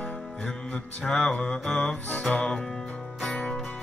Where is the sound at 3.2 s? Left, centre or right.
Left.